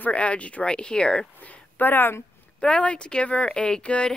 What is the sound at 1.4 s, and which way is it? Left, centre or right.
Speech, left.